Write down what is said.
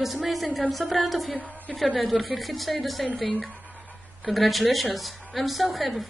Was amazing, I'm so proud of you. If your dad were here, he'd say the same thing. Congratulations. I'm so happy.